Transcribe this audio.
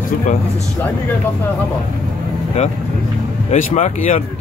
Super. Dieses Schleimige macht der Hammer. Ja? Ja, ich mag eher.